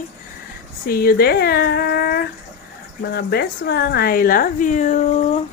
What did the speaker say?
See you there! Mga beswang, I love you!